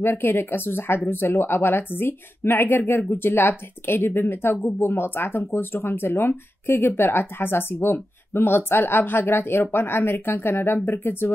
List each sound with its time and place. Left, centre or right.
0.0 s speech: left